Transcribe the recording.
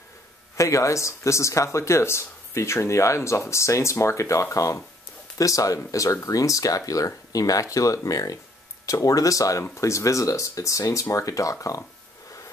Hey guys, this is Catholic Gifts, featuring the items off of saintsmarket.com. This item is our green scapular, Immaculate Mary. To order this item, please visit us at saintsmarket.com.